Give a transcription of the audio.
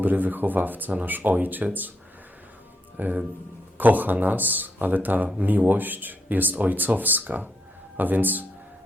Wychowawca, nasz Ojciec, kocha nas, ale ta miłość jest ojcowska, a więc